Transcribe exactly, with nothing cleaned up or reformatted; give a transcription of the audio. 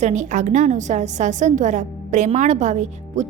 આજ્ઞા અનુસાર શાસન દ્વારા પ્રેમાળ ભાવે.